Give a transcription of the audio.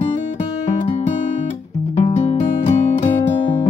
(no speech)